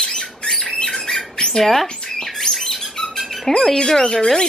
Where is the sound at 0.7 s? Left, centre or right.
Left.